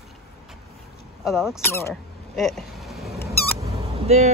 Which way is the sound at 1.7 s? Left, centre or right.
Centre.